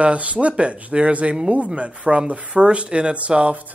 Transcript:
Slippage. There is a movement from the first in itself.